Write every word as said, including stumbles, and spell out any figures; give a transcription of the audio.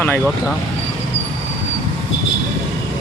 ಈಗ ಹೋಗ್ತಾ.